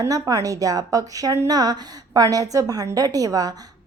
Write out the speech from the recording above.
पाणी द्या, पक्ष्यांना पाण्याचं भांडं ठेवा.